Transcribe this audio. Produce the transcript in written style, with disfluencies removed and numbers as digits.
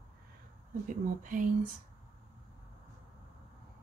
A bit more panes.